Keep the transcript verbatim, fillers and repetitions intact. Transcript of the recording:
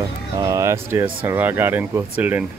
एसडिएस rock गार्डनको children.